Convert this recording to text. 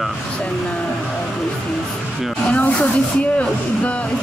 Send those things. And also this year, the